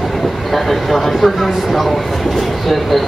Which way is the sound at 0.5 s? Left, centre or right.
Centre.